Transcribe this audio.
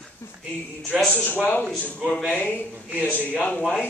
He dresses well, he's a gourmet, he has a young wife.